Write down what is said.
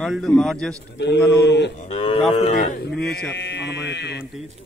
World largest Punganur draft breed miniature అనబడేటటువంటి.